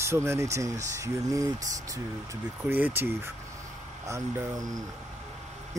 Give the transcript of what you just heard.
So many things you need to be creative and.